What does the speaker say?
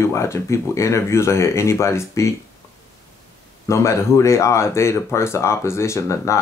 Watching people interviews or hear anybody speak, no matter who they are, if they the person opposition or not.